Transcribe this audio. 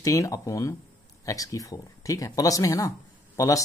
Upon x की 4, ठीक है, प्लस में है ना, प्लस।